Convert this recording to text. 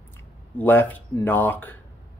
Left nock.